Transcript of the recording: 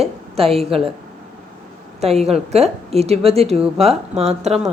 തൈകൾക്ക് 20 രൂപ മാത്രമാണ്.